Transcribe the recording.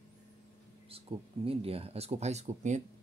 Scoop mid ya, scoop high, scoop mid.